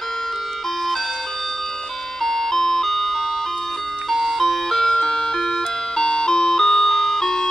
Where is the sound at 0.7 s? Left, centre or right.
Centre.